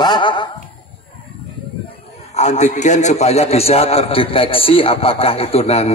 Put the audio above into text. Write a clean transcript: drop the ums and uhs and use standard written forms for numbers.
Antigen supaya bisa terdeteksi apakah itu nanti.